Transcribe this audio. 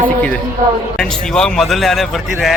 ಸಿಕ್ಕಿದೆ ಫ್ರೆಂಡ್ಸ್. ಇವಾಗ ಮೊದಲನೇ ಆನೆ ಬರ್ತಿದೆ.